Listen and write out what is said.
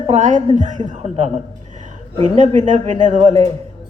പ്രായത്തിന്റെ ഇതുകൊണ്ടാണ്. പിന്നെ പിന്നെ പിന്നെ ഇതുപോലെ.